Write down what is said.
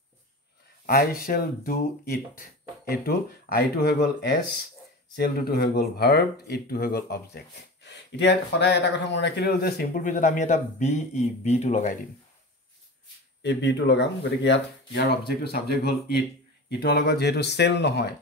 I shall do it. এইটো আইটো হৈ গ'ল এছ, চেল ডুটো হৈ গ'ল ভাৰ্ব, ইটটো হৈ গ'ল অবজেক্ট। এতিয়া সদায় এটা কথা মনত ৰাখিলে হ'ল যে চিম্পুল ফিউচাৰত আমি এটা বি ই বিটো লগাই দিম, এই বিটো লগাম। গতিকে ইয়াত ইয়াৰ অবজেক্টটো ছাবজেক্ট হ'ল ইট। ইটৰ লগত যিহেতু চেল নহয়।